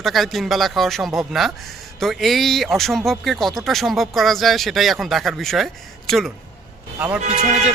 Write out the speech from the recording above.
টাকায় তিন বেলা খাওয়া সম্ভব না। তো এই অসম্ভবকে কতটা সম্ভব করা যায় সেটাই এখন দেখার বিষয়। চলুন, আমার পিছনে যে